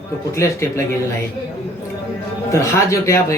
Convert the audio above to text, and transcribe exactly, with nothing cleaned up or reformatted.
तो कुठल्या स्टेपला गेलेला आहे. तर हा जो टॅब आहे.